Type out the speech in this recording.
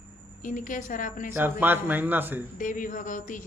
इनके सर अपने 4-5 महीना से। देवी भगवती।